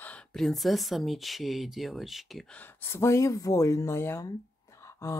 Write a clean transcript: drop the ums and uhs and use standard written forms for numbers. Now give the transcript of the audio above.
Принцесса мечей, девочки. Своевольная.